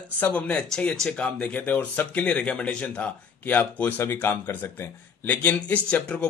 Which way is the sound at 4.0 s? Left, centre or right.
Left.